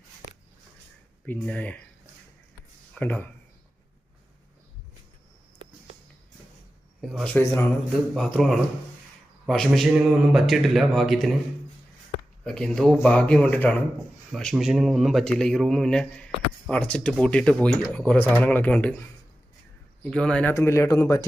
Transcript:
പിന്നെ കണ്ടോ, ഇത് വാഷ് ബേസിനാണ്, ഇത് ബാത്റൂമാണ്. വാഷിംഗ് മെഷീനൊന്നും ഒന്നും പറ്റിയിട്ടില്ല ഭാഗ്യത്തിന്. അതൊക്കെ എന്തോ ഭാഗ്യം കൊണ്ടിട്ടാണ് വാഷിംഗ് മെഷീനൊന്നും ഒന്നും പറ്റിയില്ല. ഈ റൂം പിന്നെ അടച്ചിട്ട് പൂട്ടിയിട്ട് പോയി. കുറേ സാധനങ്ങളൊക്കെ ഉണ്ട്. എനിക്ക് തോന്നുന്നു അതിനകത്തും വലിയതായിട്ടൊന്നും പറ്റി.